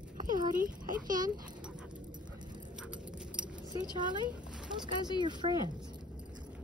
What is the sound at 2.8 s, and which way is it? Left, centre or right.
Keys jangling, centre.